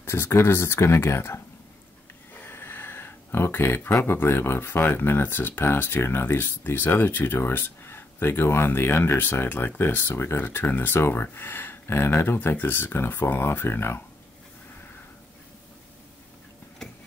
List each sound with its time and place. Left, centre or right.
0.0 s speech: left
2.3 s a sound: left
4.0 s speech: left